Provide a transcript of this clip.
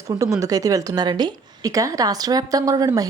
ముందుకైతే వెళ్తున్నారండి. ఇక రాష్ట్ర వ్యాప్తంగా ఉన్నటువంటి